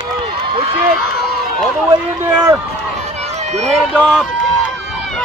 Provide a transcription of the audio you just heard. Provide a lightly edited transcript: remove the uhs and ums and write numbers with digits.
Push it. All the way in there. Good handoff.